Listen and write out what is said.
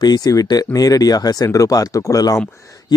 பேசிவிட்டு நேரடியாக சென்று பார்த்து கொள்ளலாம்.